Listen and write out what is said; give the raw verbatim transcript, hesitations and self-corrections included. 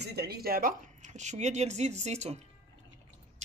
نزيد عليه دابا شوية ديال زيت الزيتون.